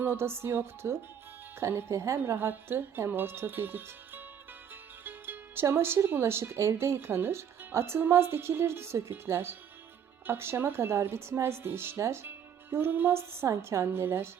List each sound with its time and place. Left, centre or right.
0.0 s speech: right
4.7 s music: right
5.6 s speech: right